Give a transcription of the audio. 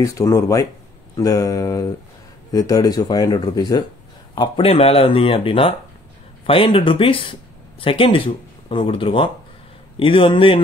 90 ரூபாய். இது third issue 500 rupees. அப்படியே மேலே வந்தீங்க அப்படின்னா 500 rupees second issue ஒன்று கொடுத்துருக்கோம். இது வந்து என்ன?